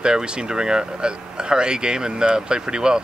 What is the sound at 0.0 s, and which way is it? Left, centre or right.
Speech, right.